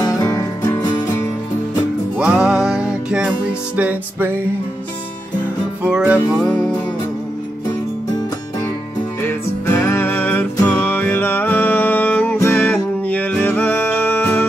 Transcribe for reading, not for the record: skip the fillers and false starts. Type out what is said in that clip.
Why can't we stay in space forever? It's bad for your lungs and your liver.